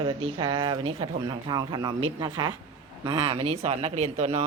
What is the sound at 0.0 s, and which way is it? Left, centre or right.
Speech, centre.